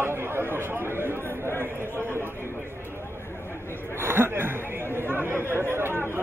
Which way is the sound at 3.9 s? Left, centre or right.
Right.